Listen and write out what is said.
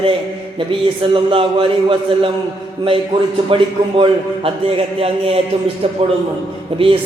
നബി സല്ലല്ലാഹു അലൈഹി വസല്ലമയെ കുറിച്ച് പഠിക്കുമ്പോൾ അദ്ദേഹത്തെ അങ്ങേയറ്റം ഇഷ്ടപ്പെടുന്നു. നബി.